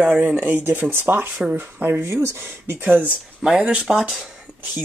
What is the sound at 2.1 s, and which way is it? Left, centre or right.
Speech, right.